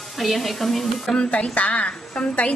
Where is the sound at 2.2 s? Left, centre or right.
Left.